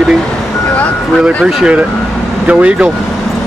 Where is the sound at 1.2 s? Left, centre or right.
Centre.